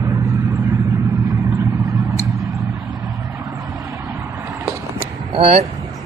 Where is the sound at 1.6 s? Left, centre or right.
Right.